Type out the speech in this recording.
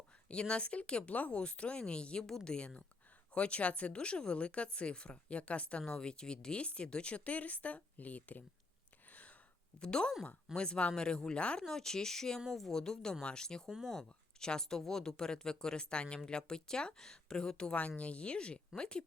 І наскільки благоустроєний її будинок. Хоча це дуже велика цифра, яка становить від 200 до 400 літрів. Вдома ми з вами регулярно очищуємо воду в домашніх умовах. Часто воду перед використанням для пиття, приготування їжі ми